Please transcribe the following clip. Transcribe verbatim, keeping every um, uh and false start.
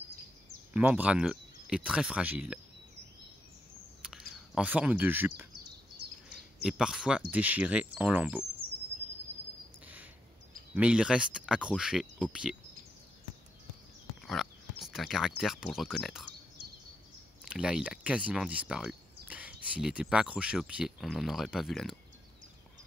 Membraneux et très fragile, en forme de jupe et parfois déchiré en lambeaux. Mais il reste accroché au pied. Voilà, c'est un caractère pour le reconnaître. Là, il a quasiment disparu. S'il n'était pas accroché au pied, on n'en aurait pas vu l'anneau.